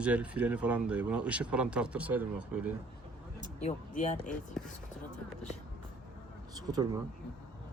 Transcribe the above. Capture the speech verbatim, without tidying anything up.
Güzel freni falan da iyi. Buna ışık falan taktırsaydım bak böyle. Yok, diğer elektrikli skuter'a taktır. Scooter mu?